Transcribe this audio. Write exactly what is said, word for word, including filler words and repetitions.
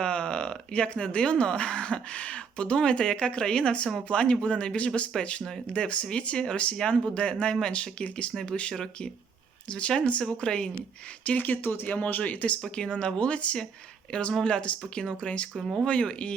Як не дивно, подумайте, яка країна в цьому плані буде найбільш безпечною, де в світі росіян буде найменша кількість в найближчі роки. Звичайно, це в Україні. Тільки тут я можу йти спокійно на вулиці і розмовляти спокійно українською мовою. І